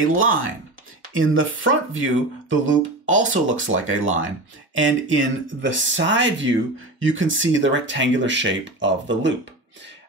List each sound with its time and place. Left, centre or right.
0.0 s speech: right
2.6 s speech: right
3.7 s speech: right